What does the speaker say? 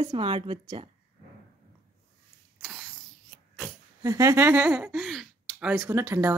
Smart बच्चा। और इसको ना ठंडा।